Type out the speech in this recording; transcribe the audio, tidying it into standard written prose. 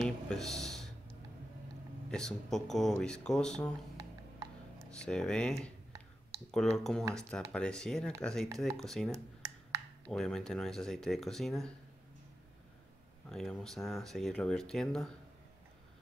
Pues es un poco viscoso, se ve un color como hasta pareciera aceite de cocina. Obviamente no es aceite de cocina. Ahí vamos a seguirlo vertiendo.